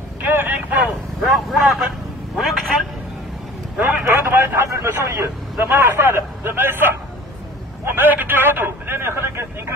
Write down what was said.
كيف يقبل مواطن ويقتل ويقعد ما يتحمل المسؤولية؟ ذا ما هو صالح، ذا ما يصح، وما يقدر يعودوا لين يخلق.